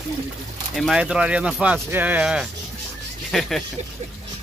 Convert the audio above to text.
El maestro Ariano Fácil.